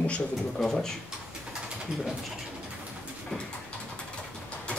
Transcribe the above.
Muszę wydrukować i wręczyć.